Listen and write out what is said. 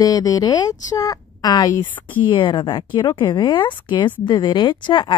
De derecha a izquierda. Quiero que veas que es de derecha a